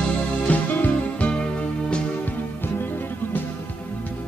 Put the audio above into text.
(no speech)